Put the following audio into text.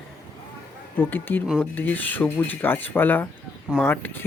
প্রকৃতির মধ্যে সবুজ গাছপালা, মাঠ।